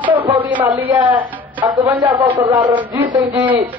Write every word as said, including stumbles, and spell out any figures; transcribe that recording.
سو دی مالی ہے، اکونجا سو سردار رنجیت سنگھ جی۔